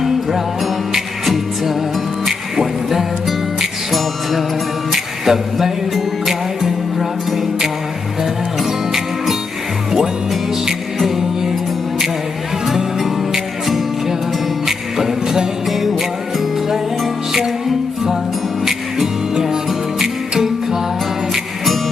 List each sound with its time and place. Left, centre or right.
0.0 s music: centre
8.2 s music: centre
14.7 s music: centre
19.3 s music: centre